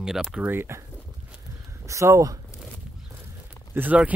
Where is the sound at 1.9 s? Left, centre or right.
Right.